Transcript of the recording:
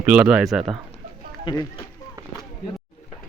आपल्याला जायचं आहे आता.